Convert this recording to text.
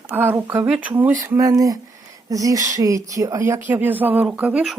А рукави чомусь в мене зішиті. А як я в'язала рукави, що